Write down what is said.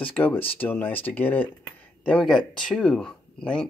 But still nice to get it. Then we got two